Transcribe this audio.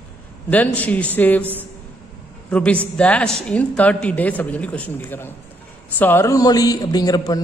Then she saves rupees dash in 30 days அப்படின்னு சொல்லி question கேட்குறாங்க. ஸோ அருள்மொழி அப்படிங்கிற பெண்.